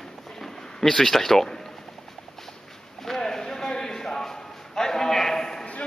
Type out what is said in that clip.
ミスした人。はい。